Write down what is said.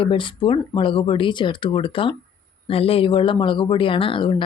Table spoon മുളക് പൊടി ചേർത്ത് കൊടുക്കാം. നല്ല എരിവുള്ള മുളക് പൊടിയാണ്, അതുകൊണ്ടാണ്.